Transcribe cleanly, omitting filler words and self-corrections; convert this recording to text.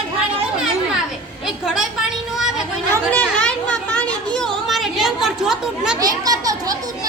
પાણી કોના હાથમાં આવે? એક ઘડોય પાણી નો આવે કોઈના અમને ઘરમાં. લાઈનમાં પાણી દ્યો, અમારે ટેન્કર જોતું જ નથી. ટેન્કર તો જોતું જ.